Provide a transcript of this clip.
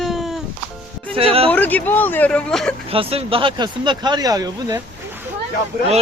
Boru gibi oluyorum lan. Kasım, daha Kasım'da kar yağıyor, bu ne? Ya bırak.